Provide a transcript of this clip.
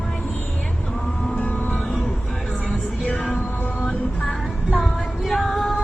เยียงอ่อน ตอนโยนตอนโย